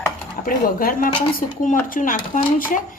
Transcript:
આપણે વઘારમાં પણ સૂકું મરચું નાખવાનું છે.